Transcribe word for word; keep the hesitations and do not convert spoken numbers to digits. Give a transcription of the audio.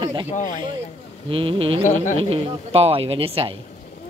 ปล่อย ปล่อยไว้ในใส่